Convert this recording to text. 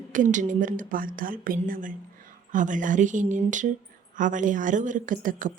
திடுக்கென்று நிமிர்ந்து பார்த்தாள் பெண்ணவள். அவள் அருகே நின்று அவளை அருவருக்கத்தக்க.